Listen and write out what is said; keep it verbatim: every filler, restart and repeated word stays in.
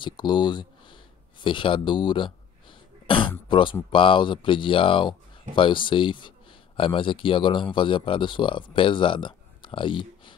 Close, fechadura, próximo pausa, predial, file safe. Aí, mas aqui agora nós vamos fazer a parada suave, pesada. Aí.